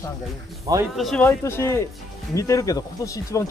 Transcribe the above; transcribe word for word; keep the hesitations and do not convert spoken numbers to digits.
毎年毎年見てるけど、今年一番。